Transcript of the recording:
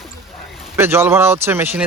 জল ভরা হচ্ছে মেশিনে।